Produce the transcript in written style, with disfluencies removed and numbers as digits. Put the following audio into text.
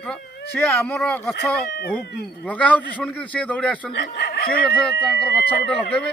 ସିଏ ଆମର ଗଛ ଲଗା ହେଉଛି ଶୁଣିକିରି ସିଏ ଦୌଡ଼ି ଆସୁଛନ୍ତି। ସିଏ ମଧ୍ୟ ତାଙ୍କର ଗଛ ଗୋଟେ ଲଗେଇବେ।